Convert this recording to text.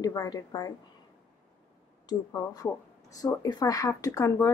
divided by 2 power 4. So if I have to convert